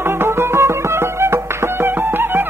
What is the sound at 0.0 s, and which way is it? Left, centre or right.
Music, right.